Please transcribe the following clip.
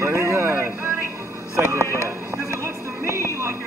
Pretty good. Second place. Because it looks to me like you're.